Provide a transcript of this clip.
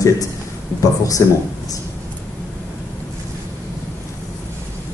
Ou pas forcément.